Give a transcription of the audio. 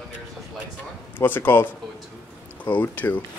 There's this lights on. What's it called? Code 2. Code 2.